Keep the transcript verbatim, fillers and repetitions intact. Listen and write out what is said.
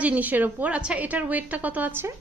জিনিসের ওপর। আচ্ছা, এটার ওয়েটটা কত আছে?